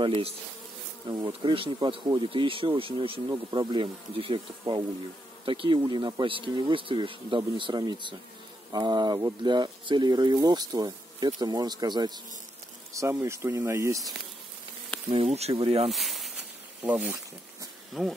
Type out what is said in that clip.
Пролезть. Вот, крыша не подходит. И еще очень-очень много проблем, дефектов по улью. Такие ульи на пасеке не выставишь, дабы не срамиться. А вот для целей роеловства это, можно сказать, самый что ни на есть наилучший вариант ловушки. Ну,